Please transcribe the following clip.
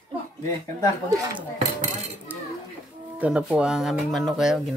Di, kanta. Ito na po ang aming manok kaya.